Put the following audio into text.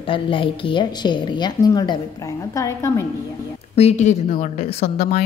Like ചെയ്യുക, share ചെയ്യുക, നിങ്ങളുടെ അഭിപ്രായങ്ങൾ താഴെ കമൻറ്റ് ചെയ്യുക. വീട്ടിലിരുന്നു കൊണ്ട് സ്വന്തമായി.